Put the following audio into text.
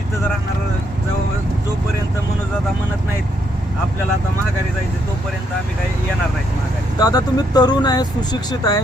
इथंच राहणार. जोपर्यंत मनोजदादा म्हणत नाहीत आपल्याला आता माघारी जायचं, तोपर्यंत आम्ही काही येणार नाहीत माघारी. दादा, तुम्ही तरुण आहे, सुशिक्षित आहे.